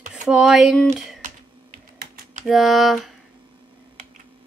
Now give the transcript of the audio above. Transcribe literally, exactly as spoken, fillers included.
Find the